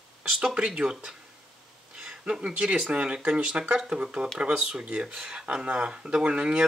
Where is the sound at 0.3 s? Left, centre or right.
Centre.